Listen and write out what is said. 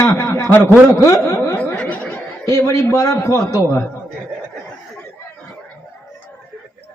હરખો રખ. એ વળી બરફ ખોરતો હોય.